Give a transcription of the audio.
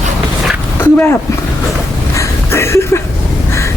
คือแบบ